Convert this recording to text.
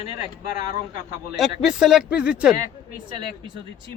একবার আড়ং কাঁথা বলে এক পিস সেলে এক পিস দিচ্ছেন? এক পিস চাইলে এক পিসও দিচ্ছি।